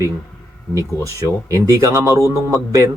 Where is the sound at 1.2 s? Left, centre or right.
Right.